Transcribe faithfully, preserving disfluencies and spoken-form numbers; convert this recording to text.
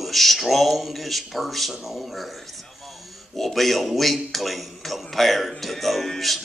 The strongest person on earth will be a weakling compared to those.